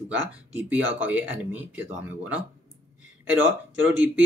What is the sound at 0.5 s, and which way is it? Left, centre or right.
Speech, centre.